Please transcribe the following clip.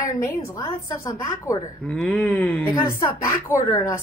Iron Maidens, a lot of that stuff's on back order. They gotta stop back ordering us.